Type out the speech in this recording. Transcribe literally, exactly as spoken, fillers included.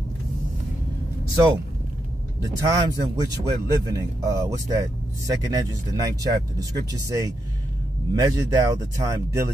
So, the times in which we're living in, uh, what's that? Second Esdras, the ninth chapter. The scriptures say, measure thou the time diligently.